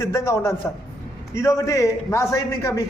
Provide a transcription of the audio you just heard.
సిద్ధంగా ఉన్నాను సార్. ఇదొకటి నా సైడ్ ఇంకా మీకు.